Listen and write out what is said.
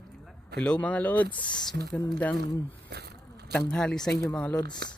Hello mga lods, magandang tanghali sa inyo mga lods.